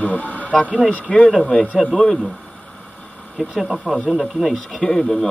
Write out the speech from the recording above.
Tá aqui na esquerda, velho. Você é doido? O que que você tá fazendo aqui na esquerda, meu?